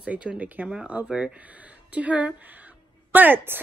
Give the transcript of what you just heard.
I turned the camera over to her. But